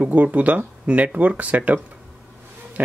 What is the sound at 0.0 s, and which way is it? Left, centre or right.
Speech, right.